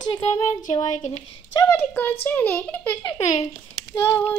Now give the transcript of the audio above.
Ciao.